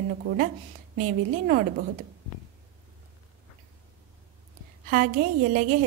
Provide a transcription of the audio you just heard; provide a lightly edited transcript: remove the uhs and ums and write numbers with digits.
ಕೂಡ ನೀವಿಲ್ಲಿ ನೋಡಬಹುದು. ಹಾಗೆ ಎಲೆಗೆ.